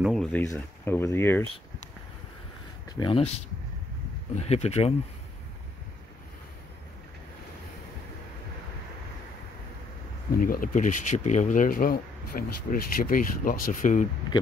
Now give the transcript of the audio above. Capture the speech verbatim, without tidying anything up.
All of these over the years, to be honest. The Hippodrome. And you've got the British Chippy over there as well. Famous British Chippy. Lots of food.